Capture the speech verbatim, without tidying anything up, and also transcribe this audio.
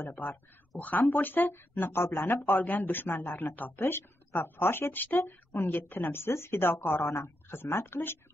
Bor. U ham bo'lsa, niqoblanib olgan dushmanlarni topish va fosh etishda unga tinimsiz fidokorona xizmat qilish.